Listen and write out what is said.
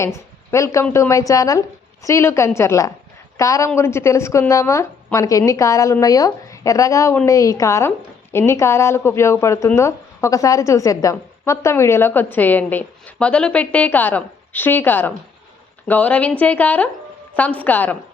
Friends, welcome to my channel Srilu Kancharla. కారం గురించి తెలుసుకుందామా? మనకి ఎన్ని కారాలు ఉన్నాయో, ఎర్రగా ఉండే ఈ కారం ఎన్ని కారాలకు ఉపయోగపడుతుందో ఒకసారి చూసేద్దాం. మొత్తం వీడియోలోకి వచ్చేయండి. మొదలు పెట్టే కారం శ్రీకారం, గౌరవించే కారం సంస్కారం.